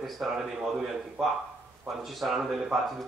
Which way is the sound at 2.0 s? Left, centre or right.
Centre.